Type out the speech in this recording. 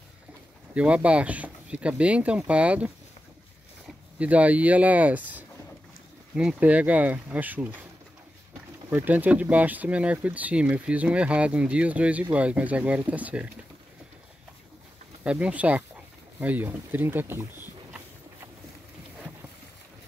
Eu abaixo, fica bem tampado e daí elas não pegam a chuva. O importante é o de baixo ser menor que o de cima. Eu fiz um errado um dia, os dois iguais, mas agora tá certo. Cabe um saco. Aí, ó, 30 quilos.